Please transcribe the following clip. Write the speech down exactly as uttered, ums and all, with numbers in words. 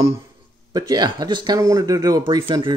Um, but yeah, I just kinda wanted to do a brief